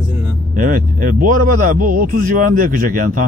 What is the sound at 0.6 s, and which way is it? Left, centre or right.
Speech, right.